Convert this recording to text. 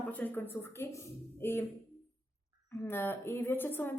Pociąć końcówki i wiecie, co mi